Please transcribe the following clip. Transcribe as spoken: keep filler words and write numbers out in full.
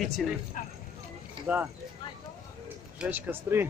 Да. Жечь костры.